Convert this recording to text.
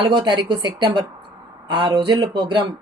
4వ తారీఖు సెప్టెంబర్. ఆ రోజుల్లో ప్రోగ్రాం.